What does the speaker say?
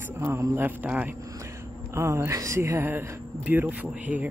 Left Eye. She had beautiful hair.